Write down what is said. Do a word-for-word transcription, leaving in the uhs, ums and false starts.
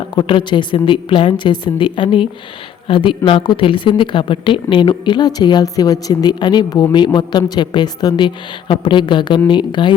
కుట్ర చేసింది, ప్లాన్ చేసింది అని అది నాకు తెలిసింది కాబట్టి నేను ఇలా చేయాల్సి వచ్చింది అని భూమి మొత్తం చెప్పేస్తుంది. అప్పుడే గగన్ని గాయ.